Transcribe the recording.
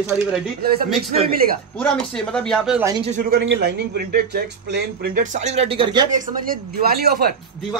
सारी variety mix में मिलेगा, पूरा मिक्स है। मतलब यहाँ पे लाइनिंग से शुरू करेंगे, lining, printed, checks, plain, printed, सारी वैरायटी करके। एक समझ लीजिए दिवाली ऑफर।